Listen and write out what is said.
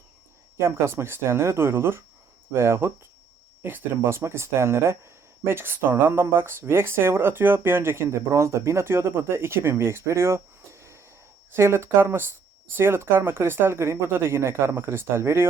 Gem kasmak isteyenlere duyurulur. Veyahut Extreme basmak isteyenlere. Magic Stone Random Box VX Saver atıyor. Bir öncekinde bronzda 1000 atıyordu. Burada 2000 VX veriyor. Sealed Karma Crystal Green. Burada da yine Karma Kristal veriyor.